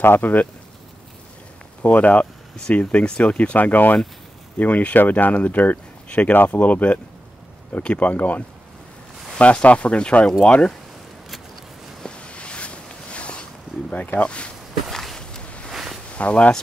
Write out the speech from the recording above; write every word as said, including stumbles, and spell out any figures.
Top of it, pull it out. You see the thing still keeps on going. Even when you shove it down in the dirt, shake it off a little bit, it'll keep on going. Last off, we're gonna try water. Zoom back out. Our last